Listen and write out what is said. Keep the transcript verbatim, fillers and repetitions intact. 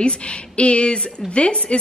Is this is